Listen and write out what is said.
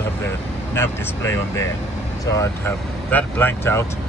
Have the nav display on there. So I'd have that blanked out.